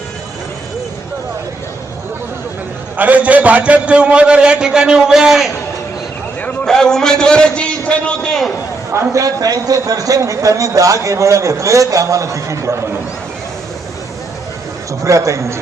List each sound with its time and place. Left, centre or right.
3.0 s a man's voice: right; by 5.5 s centre
6.7 s a man's voice: centre
8.9 s a man's voice: right
15.0 s a man's voice: right